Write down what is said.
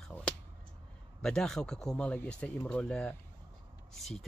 بەداخەوە کە کۆمەڵێک ئێستا ئیمڕۆ لە.